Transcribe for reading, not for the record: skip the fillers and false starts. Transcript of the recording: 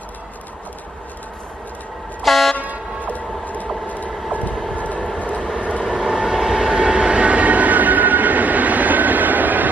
(no speech)